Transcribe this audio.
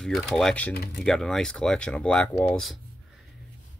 Your collection. You got a nice collection of Blackwalls.